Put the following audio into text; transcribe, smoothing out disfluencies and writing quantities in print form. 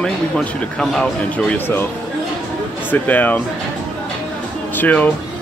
We want you to come out, enjoy yourself, sit down, chill.